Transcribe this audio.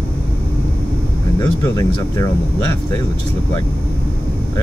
And those buildings up there on the left, they just look like they